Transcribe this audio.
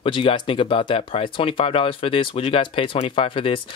What you guys think about that price? $25 for this. Would you guys pay $25 for this?